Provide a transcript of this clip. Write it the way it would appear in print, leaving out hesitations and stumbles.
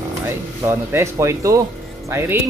Okay, chrono test, 0.2, firing.